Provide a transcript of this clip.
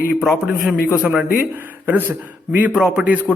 ఈ ప్రాపర్టీ విషయం మీకోసం అండి. ఫ్రెండ్స్, మీ ప్రాపర్టీస్ కూడా.